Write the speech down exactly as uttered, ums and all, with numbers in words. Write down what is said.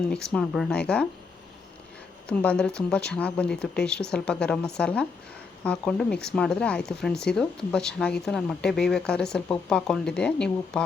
Mix ಮಾಡಿಬಿಡೋಣ ಈಗ. ತುಂಬ ಅಂದರೆ ತುಂಬ ಚೆನ್ನಾಗಿ ಬಂದಿತ್ತು ಟೇಸ್ಟು. ಸ್ವಲ್ಪ ಗರಂ ಮಸಾಲ ಹಾಕ್ಕೊಂಡು ಮಿಕ್ಸ್ ಮಾಡಿದ್ರೆ ಆಯಿತು ಫ್ರೆಂಡ್ಸ್. ಇದು ತುಂಬ ಚೆನ್ನಾಗಿತ್ತು. ನಾನು ಮೊಟ್ಟೆ ಬೇಯಬೇಕಾದ್ರೆ ಸ್ವಲ್ಪ ಉಪ್ಪು ಹಾಕ್ಕೊಂಡಿದ್ದೆ, ನೀವು ಉಪ್ಪು.